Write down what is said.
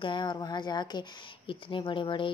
गए और वहाँ जाके इतने बड़े बड़े।